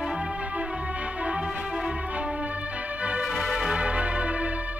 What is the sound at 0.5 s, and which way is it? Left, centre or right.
Music, right.